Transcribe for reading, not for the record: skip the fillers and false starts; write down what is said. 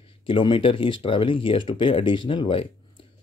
Kilometer he is traveling, he has to pay additional Y.